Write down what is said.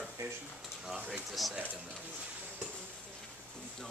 Clarification? Not right this second, though.